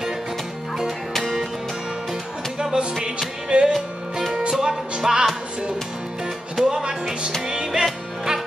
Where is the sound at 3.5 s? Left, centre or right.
Right.